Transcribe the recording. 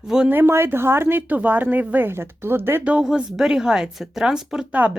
Вони мають гарний товарний вигляд, плоди довго зберігаються, транспортабельні.